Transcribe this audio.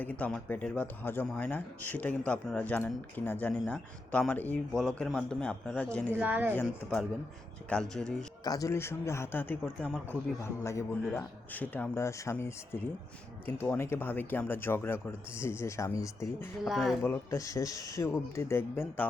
কিন্তু আমার পেটের ভাত হজম হয় না, সেটা কিন্তু আপনারা জানেন কি না জানি না। তো আমার এই ব্লগের মাধ্যমে আপনারা জানতে পারবেন যে কাজলের সঙ্গে হাতাহাতি করতে আমার খুবই ভালো লাগে বন্ধুরা। সেটা আমরা স্বামী স্ত্রী, কিন্তু অনেকে ভাবে কি আমরা ঝগড়া করতেছি যে স্বামী স্ত্রী। আপনারা এই ব্লগটা শেষ অবধি দেখবেন। তা।